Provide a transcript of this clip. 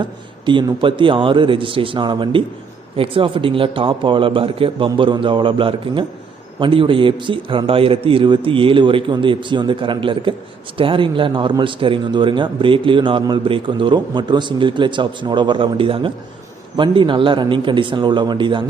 TN 36 registration ஆன வண்டி. Extra ஃபிட்டிங்கில் top அவைலபிளாக இருக்குது. பம்பர் வந்து அவைலபிளாக இருக்குங்க. வண்டியோட எஃப்சி 2027 வரைக்கும் வந்து எஃப்சி வந்து கரண்ட்டில் இருக்குது. ஸ்டேரிங்கில் நார்மல் ஸ்டேரிங் வந்து வருங்க. பிரேக்லேயும் நார்மல் பிரேக் வந்து வரும். மற்றும் சிங்கிள் கிளச் ஆப்ஷனோட வர்ற வண்டி தாங்க. வண்டி நல்லா ரன்னிங் கண்டிஷனில் உள்ள வண்டி தாங்க.